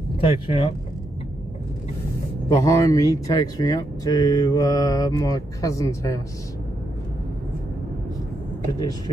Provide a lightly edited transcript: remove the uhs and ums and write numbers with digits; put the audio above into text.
Takes me up behind me, takes me up to my cousin's house. Pedestrian.